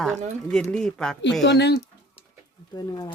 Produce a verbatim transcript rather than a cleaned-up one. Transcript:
เยลลี่ปากแปร อีกตัวหนึ่ง ตัวหนึงอะไร